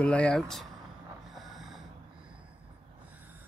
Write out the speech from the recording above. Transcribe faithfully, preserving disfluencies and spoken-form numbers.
Layout.